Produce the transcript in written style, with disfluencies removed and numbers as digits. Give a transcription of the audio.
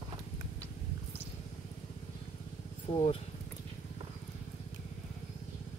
4.